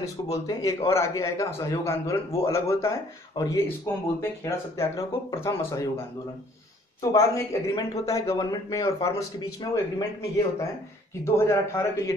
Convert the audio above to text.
इसको बोलते हैं। एक और आगे आएगा असहयोग आंदोलन, वो अलग होता है, और ये इसको हम बोलते हैं खेड़ा सत्याग्रह को प्रथम असहयोग आंदोलन। तो बाद में एक एग्रीमेंट होता है गवर्नमेंट में और फार्मर्स के बीच में। वो एग्रीमेंट में ये होता है कि 2018 के लिए।